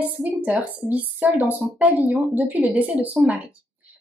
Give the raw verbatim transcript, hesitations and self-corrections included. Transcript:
Winters vit seule dans son pavillon depuis le décès de son mari.